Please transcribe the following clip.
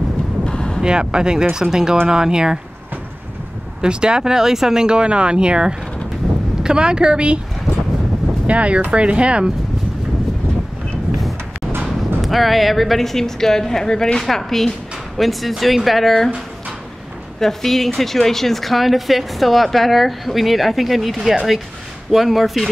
Yep, I think there's something going on here. There's definitely something going on here. Come on, Kirby. Yeah, you're afraid of him. All right, everybody seems good. Everybody's happy. Winston's doing better. The feeding situation's kind of fixed a lot better. I think I need to get like one more feeding.